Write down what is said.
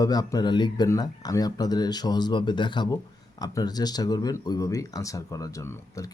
আপনারা লিখবেন না, আমি আপনাদের সহজভাবে দেখাবো, আপনারা চেষ্টা করবেন ওইভাবেই আনসার করার জন্য। তাহলে।